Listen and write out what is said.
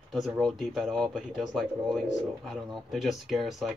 Doesn't roll deep at all, but he does like rolling, so I don't know. They're just scarce, so I